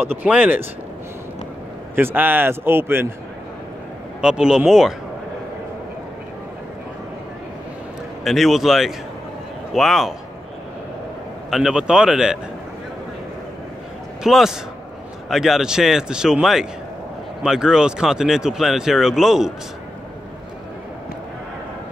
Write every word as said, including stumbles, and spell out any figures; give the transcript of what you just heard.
The planets, his eyes opened up a little more. And he was like, wow, I never thought of that. Plus, I got a chance to show Mike my girl's continental planetary globes.